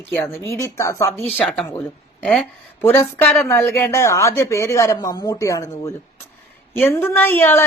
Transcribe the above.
VD സതീശാട്ടം പോലും. പുരസ്കാരം നൽകേണ്ട ആദ്യ പേരുകാരൻ മമ്മൂട്ടിയാണെന്ന് പോലും. എന്തെന്നാ ഇയാളെ?